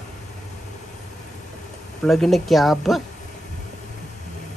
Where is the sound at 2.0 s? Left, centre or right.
Centre.